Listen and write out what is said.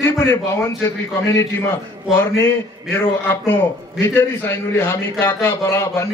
पनि बाहुन छेत्री कम्युनिटीमा पर्ने मेरो आफ्नो मितेरी साइनुले हामी काका बडा भन्ने।